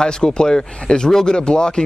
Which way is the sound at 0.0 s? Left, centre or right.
Centre.